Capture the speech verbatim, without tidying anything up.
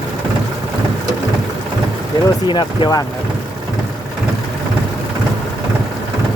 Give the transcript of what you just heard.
เดี๋ยวโรซีนะครับเกียร์ว่างนะครับ